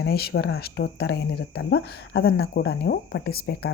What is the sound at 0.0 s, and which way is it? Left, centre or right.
Speech, left.